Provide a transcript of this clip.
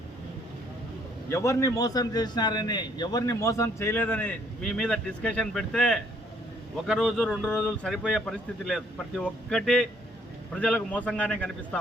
ఎవరిని మోసం చేసినారని, ఎవరిని మోసం చేయలేదని మీ మీద డిస్కషన్ పెడితే ఒక రోజు రెండు రోజులు సరిపోయే పరిస్థితి లేదు. ప్రతి ఒక్కటి ప్రజలకు మోసంగానే కనిపిస్తా.